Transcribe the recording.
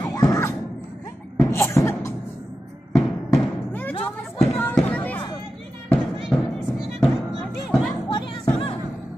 मेरो छेउमा।